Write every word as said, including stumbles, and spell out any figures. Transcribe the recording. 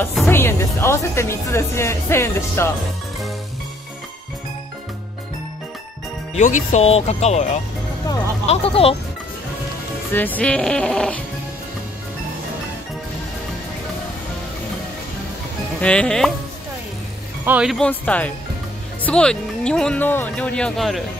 せんえんです。合わせてみっつでせんえんでした。여기서 가까워요? 가까워. 아, 가까워. 寿司。えー、あ、일본スタイル。すごい日本の料理屋がある。